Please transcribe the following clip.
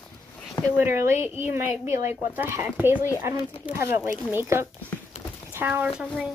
It literally, you might be like, what the heck, Paislee? I don't think you have a, like, makeup towel or something.